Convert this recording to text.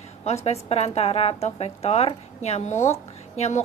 Hospes perantara atau vektor, nyamuk. Nyamuk.